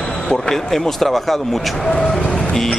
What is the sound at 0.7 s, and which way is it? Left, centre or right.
Speech, centre.